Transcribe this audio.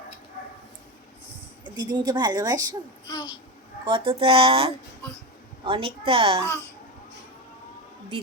দিদুনকে ভালোবাসো? কতটা? অনেকটা।